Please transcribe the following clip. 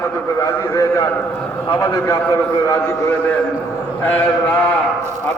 আমাদের উপরে রাজি হয়ে যান, আমাদেরকে আপনার উপরে রাজি করে দেন। আল্লাহ।